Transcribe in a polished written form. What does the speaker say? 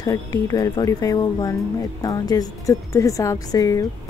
12:30, 12:45 और 1, इतना जिस हिसाब से।